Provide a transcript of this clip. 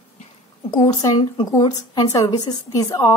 Goods and services, these